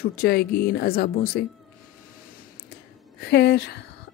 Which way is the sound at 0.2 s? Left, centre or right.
Left.